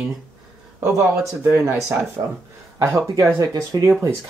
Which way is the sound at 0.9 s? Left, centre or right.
Right.